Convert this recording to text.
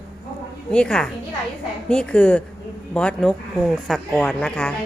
นี่ค่ะ นี่คือบอสนกพงศกรนะคะ